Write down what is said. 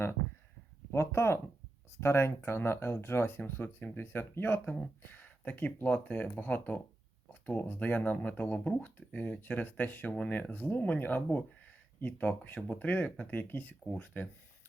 Плата старенька на LGA 775. Такі плати багато хто здає на металобрухт через те, що вони зломані, або і так, щоб отримати якісь кошти.